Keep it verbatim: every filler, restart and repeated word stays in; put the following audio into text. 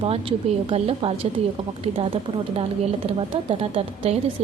భగవాన్ చూపే యోగాల్లో పారిజాత యోగం ఒకటి. దాదాపు నూట నాలుగేళ్ల తర్వాత ధన త్రయోదశి.